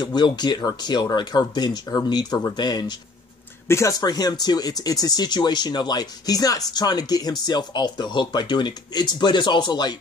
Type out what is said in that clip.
It will get her killed, or like her need for revenge. Because for him too, it's a situation of like, he's not trying to get himself off the hook by doing it. But it's also like